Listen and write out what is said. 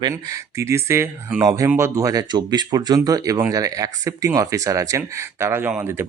30শে November 2024 পর্যন্ত এবং যারা অ্যাকসেপ্টিং অফিসার আছেন তারা জমা দিতে।